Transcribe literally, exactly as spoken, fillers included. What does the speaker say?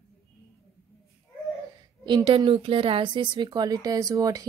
Internuclear axis, we call it as what?